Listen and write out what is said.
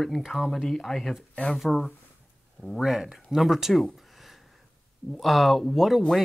Written comedy I have ever read. Number two, What a Way.